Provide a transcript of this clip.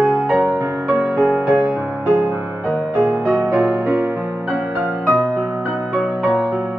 (no speech)